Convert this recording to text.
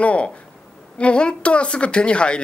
もう本当はすぐ手に入り